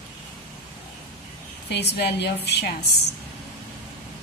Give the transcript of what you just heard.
Face value of shares.